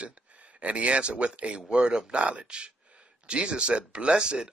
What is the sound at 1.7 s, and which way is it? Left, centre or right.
Speech, right.